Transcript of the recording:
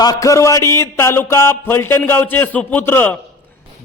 साखरवाडी तालुका फलटणगावचे सुपुत्र.